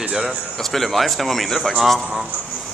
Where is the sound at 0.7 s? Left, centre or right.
Centre.